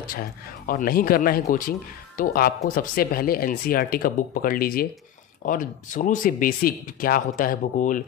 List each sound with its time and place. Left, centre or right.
0.0 s speech: left